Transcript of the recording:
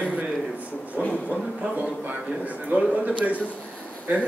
Vondelpark, yes, and all the places. And